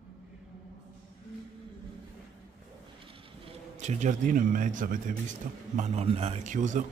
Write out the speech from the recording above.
C'è il giardino in mezzo, avete visto? Ma non è chiuso.